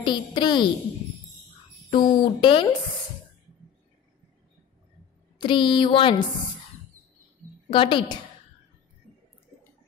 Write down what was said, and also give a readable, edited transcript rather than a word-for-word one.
33. 2 tens, 3 ones. Got it?